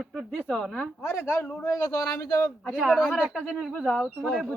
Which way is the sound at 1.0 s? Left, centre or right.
Left.